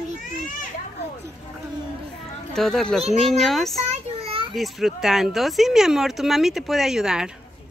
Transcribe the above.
Todos los niños disfrutando. Sí, mi amor, tu mami te puede ayudar.